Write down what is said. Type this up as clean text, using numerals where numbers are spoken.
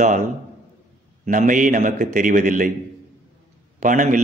நம்மையே நமக்கு தெரிவதில்லை. பணம்.